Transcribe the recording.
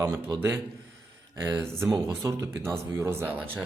Вами плоди зимового сорту під назвою Розела.